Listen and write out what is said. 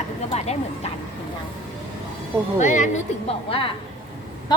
อุกกาบาตได้เหมือนกันเห็นยัง โอ้โห เพราะฉะนั้นนุชถึงบอกว่า